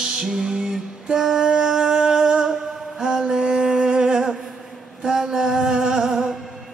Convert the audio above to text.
日晴れたら。